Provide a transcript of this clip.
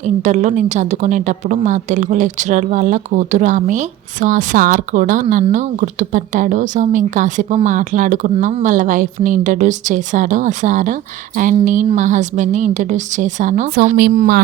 ఇంటర్లో నేను చదువుకునేటప్పుడు మా తెలుగు లెక్చరర్ వాళ్ళ కూతురు ఆమె. సో ఆ సార్ కూడా నన్ను గుర్తుపట్టాడు. సో మేము కాసేపు మాట్లాడుకున్నాం. వాళ్ళ వైఫ్ని ఇంట్రడ్యూస్ చేశాడు ఆ సార్, అండ్ నేను మా హస్బెండ్ని ఇంట్రడ్యూస్ చేశాను. సో మేము.